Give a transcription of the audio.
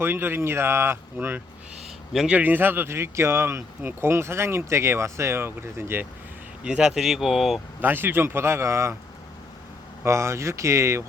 고인돌입니다. 오늘 명절 인사도 드릴 겸 공 사장님 댁에 왔어요. 그래서 이제 인사드리고 난실 좀 보다가 아, 이렇게.